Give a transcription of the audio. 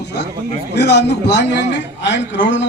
మీరు అందుకు ప్లాన్ చేయండి. ఆయన క్రౌడ్.